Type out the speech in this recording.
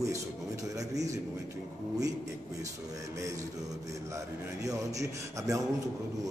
Questo è il momento della crisi, il momento in cui, e questo è l'esito della riunione di oggi, abbiamo voluto produrre.